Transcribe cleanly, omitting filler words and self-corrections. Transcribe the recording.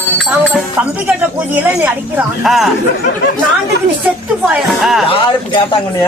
தாங்கள் கம்பி கட்ட கூதியெல்லாம் என்னை அடிக்கிறான். நாண்டுக்கு நீ செத்து போய. யாரு கேட்டாங்க?